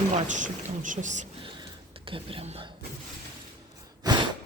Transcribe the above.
Бачу, що там щось таке прям.